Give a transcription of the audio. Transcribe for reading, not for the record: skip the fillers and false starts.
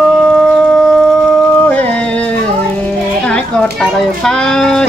Ôi, ải ꞌcọ ta đảy phái